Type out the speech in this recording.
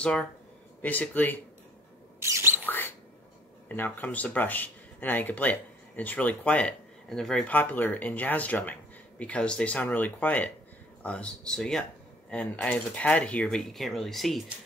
Are basically, and out comes the brush, and now you can play it. And it's really quiet, and they're very popular in jazz drumming because they sound really quiet. So yeah, and I have a pad here, but you can't really see.